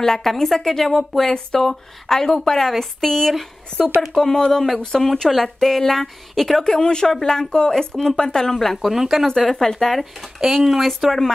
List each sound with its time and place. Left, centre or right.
0.0 s a woman's voice: centre
6.6 s speech: left
8.5 s a woman's voice: centre
8.8 s speech: centre
9.3 s a woman's voice: centre
9.9 s speech: centre
10.4 s speech: centre
11.1 s a woman's voice: centre